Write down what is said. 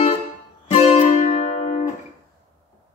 (no speech)